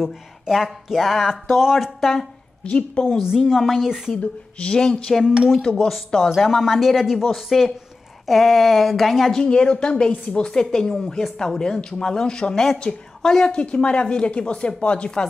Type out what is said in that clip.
É a torta de pãozinho amanhecido. Gente, é muito gostosa. É uma maneira de você ganhar dinheiro também. Se você tem um restaurante, uma lanchonete, olha aqui que maravilha que você pode fazer.